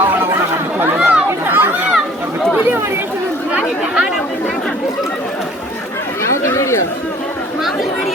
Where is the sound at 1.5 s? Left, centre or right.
Right.